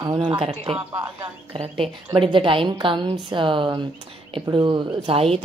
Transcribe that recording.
అవునవును, కరెక్టే. ఆ బాధ. కరెక్టే. But if the time comes, ఇప్పుడు సాయి.